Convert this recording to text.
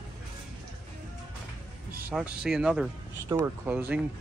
Sucks to see another store closing.